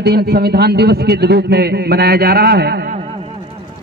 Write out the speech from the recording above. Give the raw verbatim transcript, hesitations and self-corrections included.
दिन संविधान दिवस के रूप में मनाया जा रहा है।